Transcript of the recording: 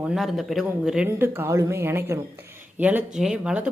ஒன்றா இருந்த பிறகு உங்கள் ரெண்டு காலுமே இணைக்கணும். இணைச்சி வலது.